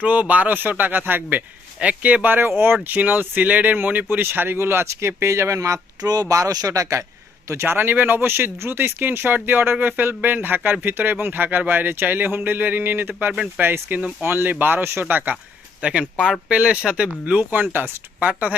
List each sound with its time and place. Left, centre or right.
0.0 s a man's voice: right
4.3 s speech: right
7.6 s speech: right
15.8 s a man's voice: centre